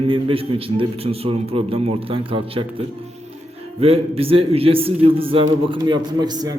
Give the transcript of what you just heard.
20-25 gün içinde bütün sorun problem ortadan kalkacaktır. Ve bize ücretsiz yıldızname bakımı yaptırmak isteyen